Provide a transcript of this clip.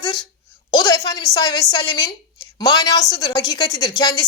O da Efendimiz sallallahu aleyhi ve sellemin manasıdır, hakikatidir. Kendisi.